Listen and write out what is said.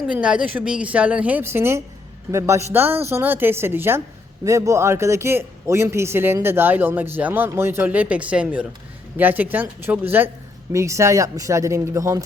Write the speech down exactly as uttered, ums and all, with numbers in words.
Günlerde şu bilgisayarların hepsini ve baştan sona test edeceğim. Ve bu arkadaki oyun P C'lerinde de dahil olmak üzere ama monitörleri pek sevmiyorum. Gerçekten çok güzel bilgisayar yapmışlar dediğim gibi Home.